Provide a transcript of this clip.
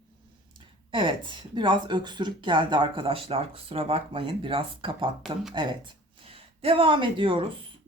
Evet, biraz öksürük geldi arkadaşlar. Kusura bakmayın, biraz kapattım. Evet. Devam ediyoruz.